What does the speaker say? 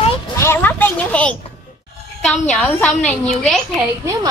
Mẹ mất đi như hiền. Công nhận sông này nhiều ghét thiệt, nếu mà.